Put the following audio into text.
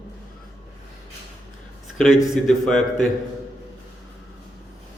Скрить всі дефекти.